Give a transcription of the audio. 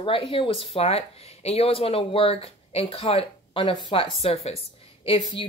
Right here was flat, and you always want to work and cut on a flat surface. If you